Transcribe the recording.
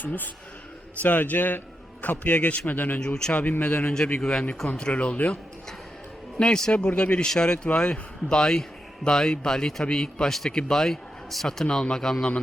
Sadece kapıya geçmeden önce, uçağa binmeden önce bir güvenlik kontrolü oluyor. Neyse, burada bir işaret var. Buy, buy, Bali. Tabii ilk baştaki buy satın almak anlamında.